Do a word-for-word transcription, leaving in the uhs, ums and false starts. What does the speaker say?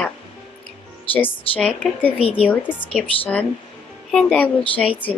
Just check the video description and I will try to